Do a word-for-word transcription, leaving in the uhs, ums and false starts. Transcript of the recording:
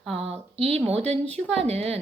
어, 이 모든 휴가는